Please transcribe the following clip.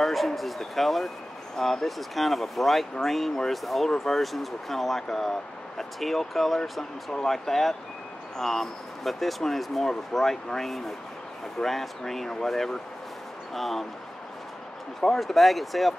Versions is the color. This is kind of a bright green, whereas the older versions were kind of like a teal color, something sort of like that. But this one is more of a bright green, a grass green or whatever. As far as the bag itself